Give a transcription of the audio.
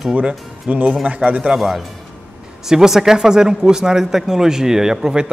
Do novo mercado de trabalho. Se você quer fazer um curso na área de tecnologia e aproveitar